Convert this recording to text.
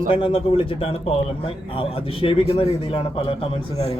എന്നൊക്കെ വിളിച്ചിട്ടാണ് പൗലമ്മ അധിക്ഷേപിക്കുന്ന രീതിയിലാണ് പല കമന്റ്സും കാര്യങ്ങളും.